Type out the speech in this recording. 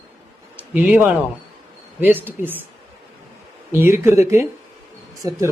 இழிவானவன், waste piece, நீ இருக்கிறதுக்கு செத்துரு.